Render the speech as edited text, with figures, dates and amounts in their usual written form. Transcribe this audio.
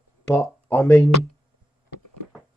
But I mean,